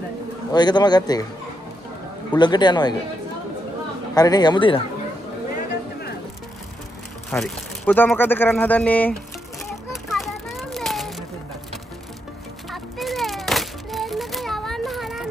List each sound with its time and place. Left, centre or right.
0.5 s a man's voice: centre
2.3 s a man's voice: centre
4.1 s a man's voice: centre
7.2 s speech: centre
10.1 s a sound: centre
12.7 s music: centre